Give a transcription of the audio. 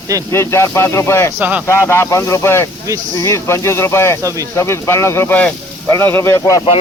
3, 4, 5 रुपये. 6. 6, 10, 15 रुपये. 20. 20, 25 रुपये. 26. 26, 50 रुपये, 50 रुपये एक वार.